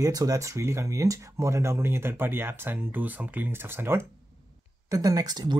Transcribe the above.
So that's really convenient, more than downloading a third-party apps and do some cleaning stuffs and all. Then the next